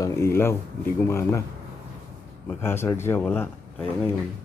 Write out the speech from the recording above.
Ang ilaw, hindi gumana. Mag-hazard siya, wala. Kaya ngayon,